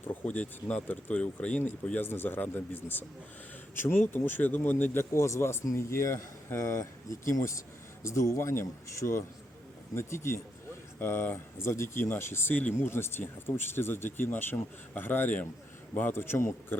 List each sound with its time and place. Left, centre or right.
0.1 s speech: centre
1.6 s speech: left
5.1 s speech: left